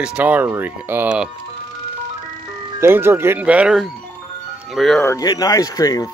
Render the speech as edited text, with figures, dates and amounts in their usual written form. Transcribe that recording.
Tartary. Things are getting better. We are getting ice cream.